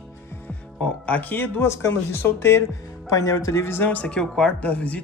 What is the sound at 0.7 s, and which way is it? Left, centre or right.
Speech, centre.